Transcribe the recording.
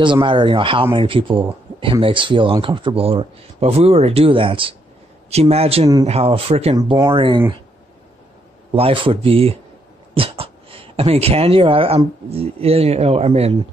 Doesn't matter, how many people it makes feel uncomfortable. But if we were to do that, can you imagine how freaking boring life would be? I mean, can you?